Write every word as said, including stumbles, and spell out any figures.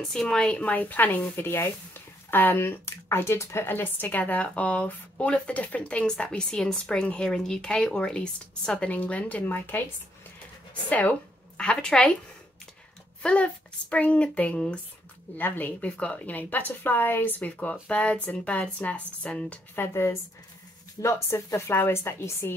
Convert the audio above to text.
See my, my planning video. Um, I did put a list together of all of the different things that we see in spring here in the U K, or at least southern England in my case. So I have a tray full of spring things. Lovely. We've got, you know, butterflies, we've got birds and birds' nests and feathers, lots of the flowers that you see.